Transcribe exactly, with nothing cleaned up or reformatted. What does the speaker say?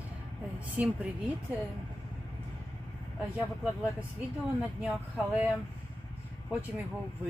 Всім привіт! Я викладала якесь відео на днях, але потім його.